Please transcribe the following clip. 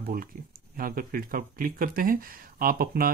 बोल के। यहाँ अगर credit card click करते हैं, आप अपना।